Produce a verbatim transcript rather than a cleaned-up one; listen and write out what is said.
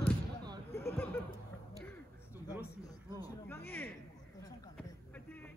좀 늘었습니다. 이강인! 파이팅!